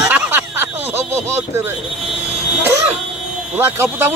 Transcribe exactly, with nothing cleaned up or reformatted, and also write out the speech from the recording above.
Ulan babam tere. Ulan kapıda.